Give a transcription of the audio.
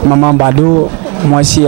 Maman Bado, mwasi.